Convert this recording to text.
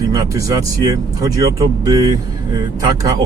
Klimatyzację. Chodzi o to, by taka